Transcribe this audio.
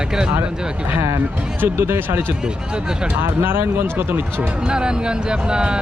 আর হ্যাঁ, 14 থেকে 14.5। 14 আর নারায়ণগঞ্জ কত নিচ্ছে? নারায়ণগঞ্জে আপনার।